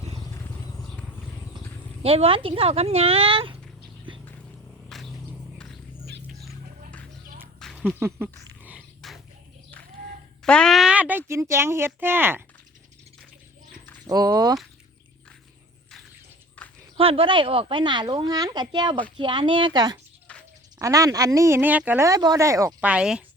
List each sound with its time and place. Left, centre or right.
2.0 s speech: right
4.9 s a sound: centre
7.6 s dog: centre
10.4 s speech: centre
14.1 s speech: centre
16.6 s a sound: centre
17.0 s speech: right
20.2 s a sound: centre
20.8 s speech: centre